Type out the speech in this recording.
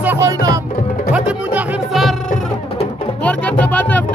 Soxoy naam Fati mu ñaxin sar gorke teɓa ndef.